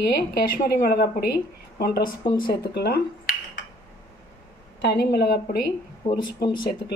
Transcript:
காஷ்மீரி மிளகாய் பொடி 1.5 ஸ்பூன் சேர்த்துக்கலாம். தனி மிளகாய் பொடி 1 ஸ்பூன் சேர்த்துக்கலாம்.